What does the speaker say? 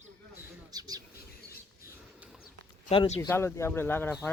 સારું, ચાલો આપણે લાકડા.